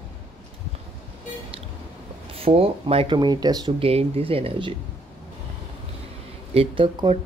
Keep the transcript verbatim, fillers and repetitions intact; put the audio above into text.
four micrometers to gain this energy. එතකොට.